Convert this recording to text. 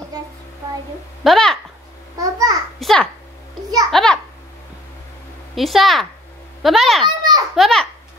Baba. Baba. Isa. Isa. Baba. Isa. Baba na. Baba.